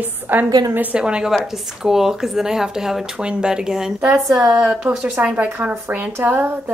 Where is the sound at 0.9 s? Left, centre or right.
Centre.